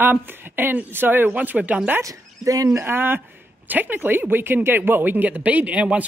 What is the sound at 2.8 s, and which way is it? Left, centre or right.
Speech, right.